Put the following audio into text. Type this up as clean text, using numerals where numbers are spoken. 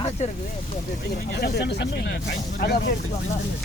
இருக்குது, அது அப்படியே எடுத்துக்கலாம்ல.